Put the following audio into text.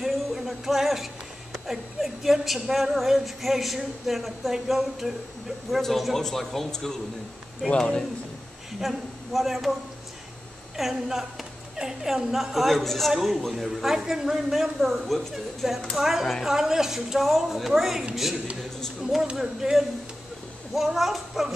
Two in a class gets a better education than if they go to where there's a It's almost like homeschooling, isn't it? Well, it is. And whatever. And But there was a school in every little I can remember Whipstick. that I listened to all the In every little grades community, there's a school. more than did what I was supposed.